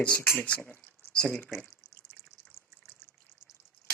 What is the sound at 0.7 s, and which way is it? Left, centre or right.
Drip, centre.